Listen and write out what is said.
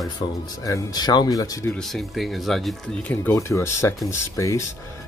Phones. And Xiaomi lets you do the same thing, is that you can go to a second space.